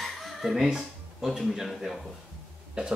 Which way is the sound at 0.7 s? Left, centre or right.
Centre.